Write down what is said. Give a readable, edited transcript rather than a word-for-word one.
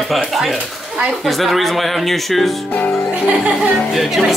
Back, yeah. Is that the reason why I have new shoes? Yeah, do you want to